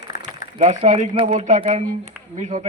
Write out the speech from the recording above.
जास्त अधिक न बोलता, कारण मी स्वतः.